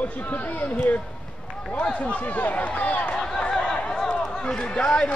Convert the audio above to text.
She could be in here, but Artin sees it out. Will be guided.